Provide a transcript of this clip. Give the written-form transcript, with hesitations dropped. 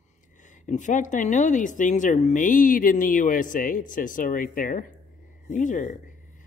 In fact, I know these things are made in the USA. It says so right there. These are